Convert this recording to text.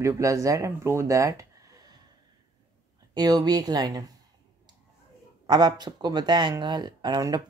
plus Z and prove that AOB एक line है। अब आप सबको पता है angle around the.